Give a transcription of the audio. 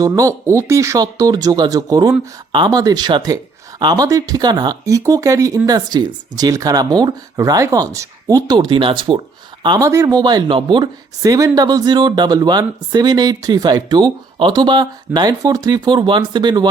জন্য অতি সত্বর যোগাযোগ করুন আমাদের সাথে। আমাদের ঠিকানা eco carry industries, জেলখানা মোড়, রায়গঞ্জ, উত্তর দিনাজপুর। আমাদের মোবাইল নম্বর 7001178352 অথবা 943417।